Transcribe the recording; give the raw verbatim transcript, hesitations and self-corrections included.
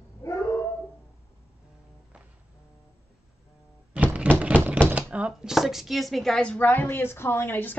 Oh, just excuse me, guys. Riley is calling, and I just